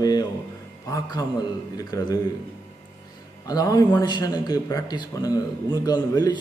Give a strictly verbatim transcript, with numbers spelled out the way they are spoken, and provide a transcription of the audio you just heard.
பார்க்காமல் இருக்கிறது. அந்த ஆவி மனுஷனுக்கு ப்ராக்டிஸ் பண்ணுங்க. உங்களுக்கு அந்த வெளி.